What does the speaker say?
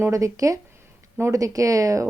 ನೋಡೋದಕ್ಕೆ.